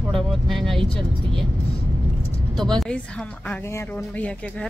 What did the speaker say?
थोड़ा बहुत महंगाई चलती है। तो बस हम आ गए हैं रोहन भैया के घर।